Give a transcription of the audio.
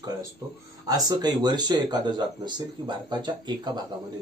असतो. असं काही वर्ष एखादं जात नसेल की भारताच्या एका भागामध्ये.